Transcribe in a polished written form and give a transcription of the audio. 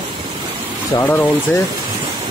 चाड़ा role से।